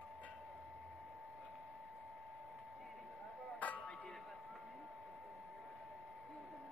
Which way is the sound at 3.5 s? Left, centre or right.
Left.